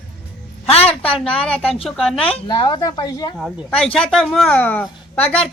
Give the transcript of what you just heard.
હાર તાર ના રે તને શું કર નહીં? લાવો તો પૈસા. હાલ દે. પૈસા તો હું પગાર.